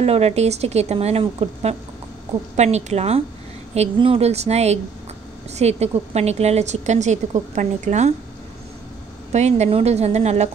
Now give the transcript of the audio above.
நம்மளோட டேஸ்ட்டுக்கு ஏற்ற மாதிரி நம்ம குக் பண்ணிக்கலாம். எக் நூடுல்ஸ்னால் எக் சேர்த்து குக் பண்ணிக்கலாம், இல்லை சிக்கன் சேர்த்து குக் பண்ணிக்கலாம். இப்போ இந்த நூடுல்ஸ் வந்து நல்லா